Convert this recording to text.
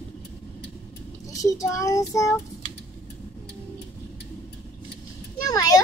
Did she draw herself? No, Maya.